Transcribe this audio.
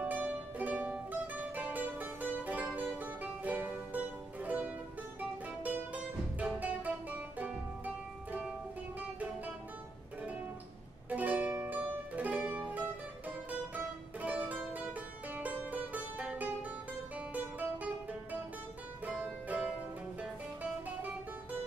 (no speech)